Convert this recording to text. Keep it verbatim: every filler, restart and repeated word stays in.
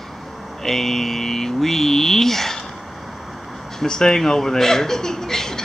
A wee Miss Thing over there.